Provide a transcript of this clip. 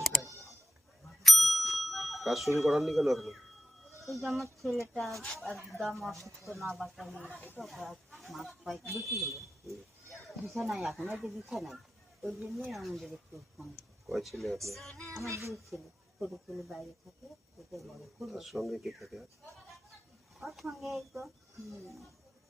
কাজ শুরু করাননি কেন এখনো? ওই যে আমার ছেলেটা একদম অসুস্থ, না বাঁচা হয়েছে তো, প্রায় মাস কয়েক বেশি হলো বিছানায়, এখন ওই যে বিছানায়, ওই জন্যই আমাদের একটু সমস্যা। কয় ছেলে আপনার? আমার দুই ছেলে, ছোটো ছেলে বাইরে থাকে, ওটা বড় খুব। তার সঙ্গে কে থাকে আর? ওর সঙ্গে এই তো।